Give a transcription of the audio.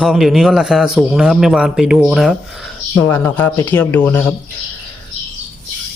ทองเดี๋ยวนี้ก็ราคาสูงนะครับเมื่อวานไปดูนะครับเมื่อวานเราพาไปเทียบดูนะครับ